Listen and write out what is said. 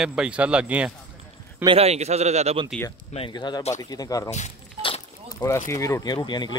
भाई साथ लग गए हैं, मेरा इनके साथ ज़रा ज़्यादा बनती है, मैं इनके साथ ज़रा बातें चीतें कर रहा हूँ। और ऐसी अभी रोटियाँ रोटियाँ निकले।